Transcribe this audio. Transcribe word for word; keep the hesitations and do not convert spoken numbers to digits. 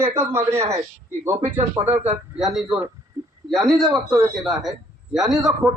एकच मागणी आहे की गोपीचंद पडळकर यांनी जो यांनी जे वक्तव्य केलं आहे, यांनी जो खोटं.